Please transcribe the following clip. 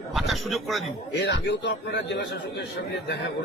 বাঁচার সুযোগ করে দিন। এর আগেও তো আপনারা জেলা শাসকের সঙ্গে দেখা।